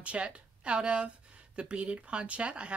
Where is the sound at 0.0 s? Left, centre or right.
Right.